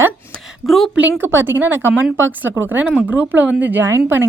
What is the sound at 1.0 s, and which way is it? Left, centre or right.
A woman's voice, right.